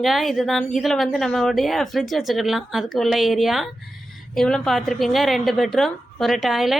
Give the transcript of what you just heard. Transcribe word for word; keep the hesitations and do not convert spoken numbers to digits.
இதுதான். இதில் வந்து நம்மளுடைய ஃப்ரிட்ஜ் வச்சுக்கிடலாம். அதுக்கு உள்ள ஏரியா. இவ்வளோ பார்த்துருப்பீங்க. ரெண்டு பெட்ரூம், ஒரு டாய்லெட்.